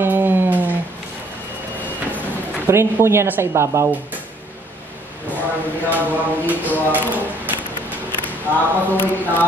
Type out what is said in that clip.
Print po niya nasa ibabaw. Ano ginagawa mo dito ako? Papasukin kita.